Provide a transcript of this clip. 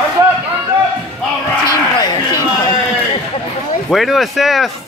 Team player, team player. Way to assist.